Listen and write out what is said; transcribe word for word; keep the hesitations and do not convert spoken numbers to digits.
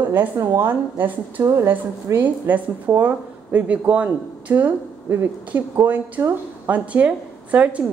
Lesson one, lesson two, lesson three, lesson four will be gone to, we will keep going to until thirty.